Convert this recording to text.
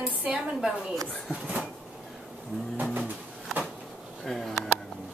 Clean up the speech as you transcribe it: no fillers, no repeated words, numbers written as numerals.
Salmon bonies. And.